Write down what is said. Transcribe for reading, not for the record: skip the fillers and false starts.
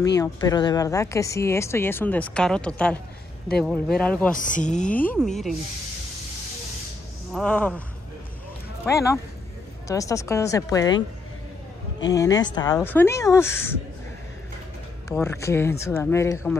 Mío, pero de verdad que sí, esto ya es un descaro total. Devolver algo así, miren. Oh. Bueno, todas estas cosas se pueden en Estados Unidos. Porque en Sudamérica, como